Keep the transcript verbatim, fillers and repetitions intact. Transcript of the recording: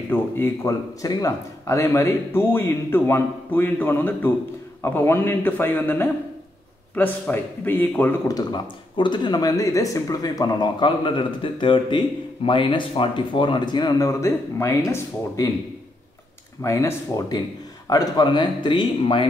Two equal, சரிங்களா? அதே மாதிரி two into one, two into one வந்து டூ. அப்போ one into five வந்து என்ன? Plus five. இப்போ ஈக்குவல் கொடுத்துக்கலாம். கொடுத்துட்டு நம்ம வந்து இதை சிம்பிளிஃபை பண்ணணும். கால்குலேட்டர் எடுத்துகிட்டு thirty minus forty four அடிச்சிங்கன்னா என்ன வருது? Minus fourteen, minus fourteen. அடுத்து பாருங்கள், த்ரீ மைனஸ்.